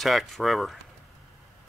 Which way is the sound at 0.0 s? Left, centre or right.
Centre.